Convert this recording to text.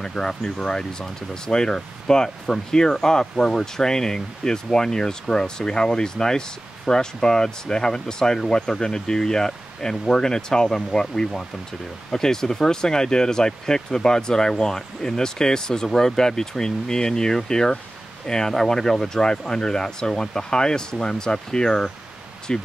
To graft new varieties onto this later. But from here up where we're training is 1 year's growth. So we have all these nice fresh buds. They haven't decided what they're going to do yet, and we're going to tell them what we want them to do. Okay, so the first thing I did is I picked the buds that I want. In this case, there's a roadbed between me and you here, and I want to be able to drive under that. So I want the highest limbs up here to